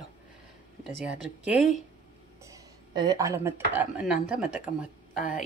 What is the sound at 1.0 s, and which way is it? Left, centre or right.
Speech, centre.